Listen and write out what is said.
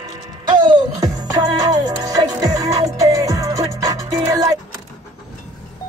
Oh, come on, shake that monkey. Put it in like.